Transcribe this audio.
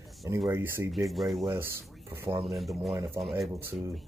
Anywhere you see Big Ray West performing in Des Moines, if I'm able to.